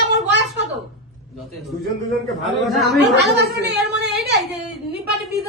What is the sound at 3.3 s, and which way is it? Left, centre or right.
A woman's voice, right.